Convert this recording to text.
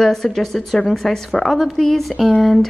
The suggested serving size for all of these, and